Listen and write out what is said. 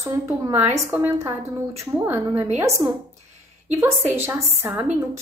Assunto mais comentado no último ano, não é mesmo? E vocês já sabem o